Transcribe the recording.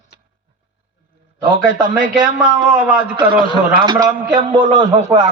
તો કે તમે કેમ આવો અવાજ કરો છો, રામ રામ કેમ બોલો છો? કોઈ?